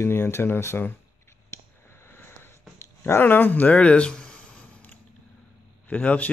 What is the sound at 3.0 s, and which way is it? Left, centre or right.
Speech, left.